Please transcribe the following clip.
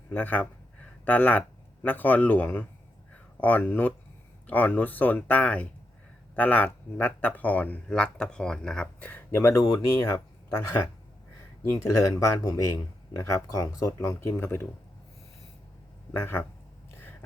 นะครับ ตลาดนครหลวง อ่อนนุช อ่อนนุชโซนใต้ ตลาดนัตพรรัตพรนะครับ เดี๋ยวมาดูนี่ครับ ตลาด ยิ่งเจริญบ้านผมเองนะครับ ของสดลองจิ้มเข้าไปดู นะครับ